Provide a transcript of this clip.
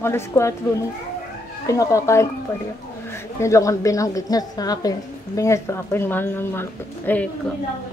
Alas 4 nung pinakakain ko pa siya. Yun lang ang binanggit niya sa akin. Sabi niya sa akin, mahal na mahal kita, Eka.